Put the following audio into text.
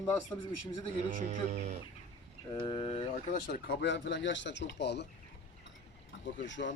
Aslında bizim işimize de geliyor çünkü arkadaşlar kabayan falan gerçekten çok pahalı. Bakın şu an.